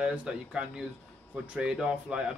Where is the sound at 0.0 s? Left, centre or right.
Centre.